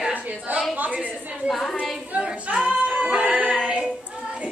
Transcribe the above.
She is. Oh, Bye. Bye. Bye.